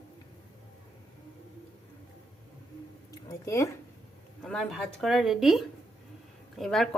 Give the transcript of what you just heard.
এই যে আমার ভাজ করা রেডি। এবার।